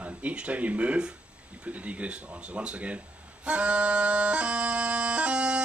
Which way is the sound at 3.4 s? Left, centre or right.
Right.